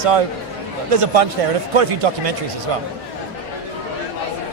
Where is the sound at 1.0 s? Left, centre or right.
Right.